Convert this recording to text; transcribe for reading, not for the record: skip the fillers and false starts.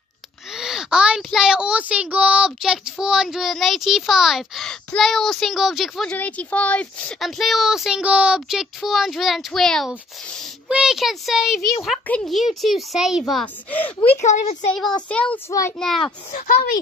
I'm player or single object 485. Player or single object 485 and player or single object 412. We can save you. How can you two save us? We can't even save ourselves right now. Hurry.